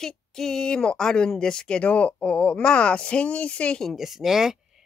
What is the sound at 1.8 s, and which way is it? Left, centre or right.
Speech, left.